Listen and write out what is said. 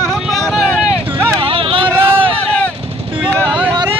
আমারে, তুই আমারে, তুই আমারে।